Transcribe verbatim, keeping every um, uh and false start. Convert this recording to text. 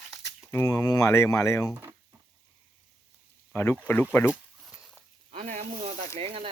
นู่นมาเร็วมาเร็ว ปลาดุกปลาดุกปลาดุก อันนี้มือตะแกรงอัน